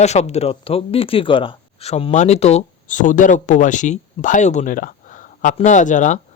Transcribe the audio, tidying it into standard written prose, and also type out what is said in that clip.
শব্দের অর্থ বিক্রি করা। সম্মানিত সৌদি আরব প্রবাসী ভাই বোনেরা, আপনারা যারা